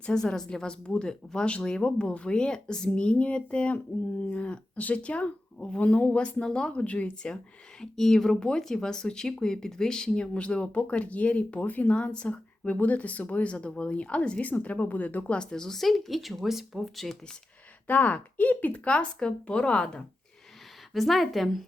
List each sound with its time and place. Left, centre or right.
0.1 s speech: centre
7.8 s speech: centre
10.1 s speech: left
15.3 s speech: left
15.8 s a woman's voice: centre
17.8 s speech: left
18.7 s speech: left
20.9 s a woman's voice: centre